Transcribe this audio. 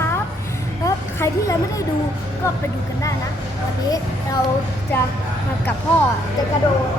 ครับแล้วใครที่ยังไม่ได้ดูก็ไปดูกันได้นะ วันนี้เราจะมากับพ่อจะกระโดด